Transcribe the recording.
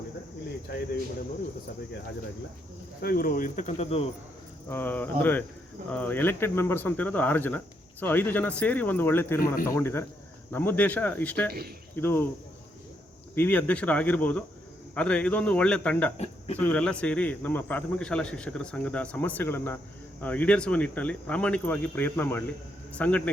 ಇದೆ. ಇಲ್ಲಿ ಛಾಯಾದೇವಿ ಮೇಡಮ್ ಅವರು ಇವತ್ತು ಸಭೆಗೆ ಹಾಜರಾಗಿಲ್ಲ. ಸೊ ಇವರು ಇರ್ತಕ್ಕಂಥದ್ದು ಅಂದರೆ ಎಲೆಕ್ಟೆಡ್ ಮೆಂಬರ್ಸ್ ಅಂತ ಇರೋದು ಆರು ಜನ. ಸೊ ಐದು ಜನ ಸೇರಿ ಒಂದು ಒಳ್ಳೆ ತೀರ್ಮಾನ ತಗೊಂಡಿದ್ದಾರೆ. ನಮ್ಮ ಉದ್ದೇಶ ಇಷ್ಟೇ. ಇದು PV ಅಧ್ಯಕ್ಷರು ಆಗಿರ್ಬೋದು, ಆದರೆ ಇದೊಂದು ಒಳ್ಳೆ ತಂಡ. ಸೊ ಇವರೆಲ್ಲ ಸೇರಿ ನಮ್ಮ ಪ್ರಾಥಮಿಕ ಶಾಲಾ ಶಿಕ್ಷಕರ ಸಂಘದ ಸಮಸ್ಯೆಗಳನ್ನು ಈಡೇರಿಸುವ ನಿಟ್ಟಿನಲ್ಲಿ ಪ್ರಾಮಾಣಿಕವಾಗಿ ಪ್ರಯತ್ನ ಮಾಡಲಿ ಸಂಘಟನೆ.